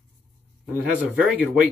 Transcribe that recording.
And it has a very good weight.